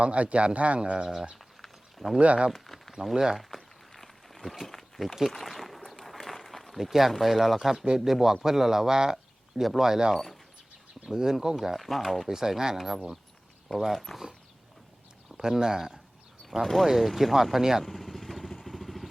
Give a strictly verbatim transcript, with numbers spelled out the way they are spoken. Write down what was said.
ของอาจารย์ทางเอ่อ หนองเรือครับหนองเรือ ได้ได้จิ ได้แจ้งไปแล้วล่ะครับได้ได้บอกเพิ่นแล้วล่ะว่าเรียบร้อยแล้ว มื้ออื่นคงจะมาเอาไปใส่งานนะครับ ผม เพราะว่า เพิ่นน่ะ ว่าโอ้ยคิดฮอดพะเนียด